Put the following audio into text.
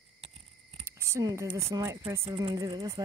I shouldn't do this in light first, I'm going to do it this way.